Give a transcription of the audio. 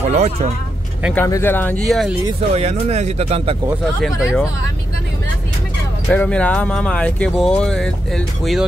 Colocho. En cambio el de la Angie ya es liso, ya no necesita tanta cosa, siento yo. A mí cuando yo me la hacía me quedaba. Pero mira, mamá, es que vos el cuido.